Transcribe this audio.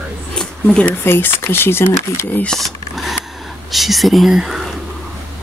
I'm gonna get her face because she's in her PJs. She's sitting here.